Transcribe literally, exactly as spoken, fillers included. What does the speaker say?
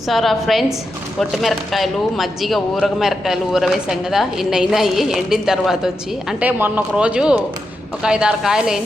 సరే ఫ్రెండ్స్, పొట్టి మిరపకాయలు, మజ్జిగ ఊరగ మిరపకాయలు ఊరవేసాం కదా, ఇన్ని అయినాయి ఎండిన తర్వాత వచ్చి. అంటే మొన్న ఒక రోజు ఒక ఐదారు కాయలు.